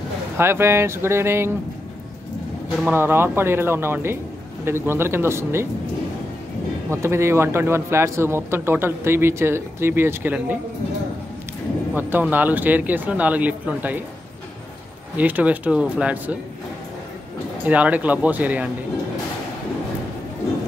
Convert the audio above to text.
Hi friends, good evening. ఇప్పుడు మనం రామవరప్పాడు ఏరియాలో ఉన్నామండి. అంటే ఇది గుందల కింద వస్తుంది. మొత్తం ఇది 121 ఫ్లాట్స్, మొత్తం టోటల్ 3 BHKలు అండి. మొత్తం 4 స్టేర్ కేసులు, 4 లిఫ్ట్లు ఉంటాయి. East west flats. ఇది already club house area అండి.